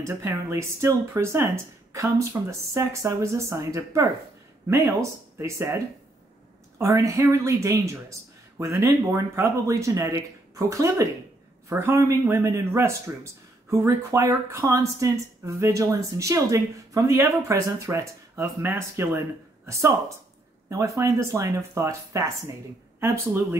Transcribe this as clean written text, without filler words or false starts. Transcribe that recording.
Apparently still present, comes from the sex I was assigned at birth. Males, they said, are inherently dangerous, with an inborn, probably genetic, proclivity for harming women in restrooms, who require constant vigilance and shielding from the ever-present threat of masculine assault. Now, I find this line of thought fascinating, absolutely.